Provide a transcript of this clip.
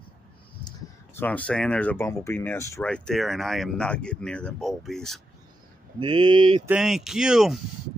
So I'm saying there's a bumblebee nest right there, and I am not getting near them bumblebees. No, thank you.